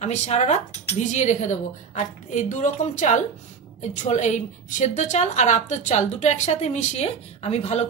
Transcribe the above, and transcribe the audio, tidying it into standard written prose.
আমি সারা রাত ভিজিয়ে রেখে দেবো। আর এই দু রকম চাল, এই সেদ্ধ চাল আর আতপ চাল দুটো একসাথে মিশিয়ে আমি ভালো।